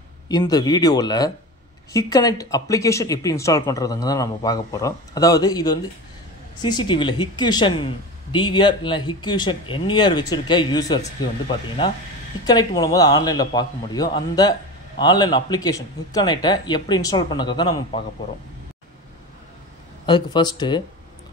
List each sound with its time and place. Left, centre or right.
0.3 s speech: centre
20.1 s speech: centre